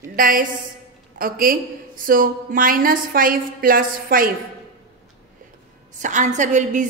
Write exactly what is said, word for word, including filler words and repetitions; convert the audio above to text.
Dice. Okay, so minus five plus five, so answer will be.